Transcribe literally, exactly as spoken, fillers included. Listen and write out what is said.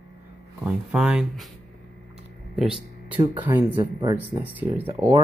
Going fine. There's two kinds of bird's nest here. The